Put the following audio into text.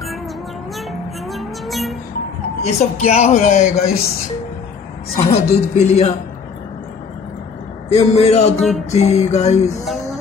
ये सब क्या हो रहा है गाइस? सारा दूध पी लिया। ये मेरा दूध थी गाइस।